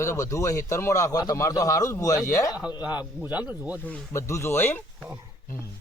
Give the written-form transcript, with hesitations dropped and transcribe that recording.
તો બધું હોય ખેતરમાં રાખો, તમારે તો સારું જ બુઆજી હે. હા, ગુજરાત તો જુઓ થોડું. બધું જોવો એમ.